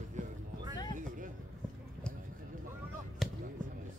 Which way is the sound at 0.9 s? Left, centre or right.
Right.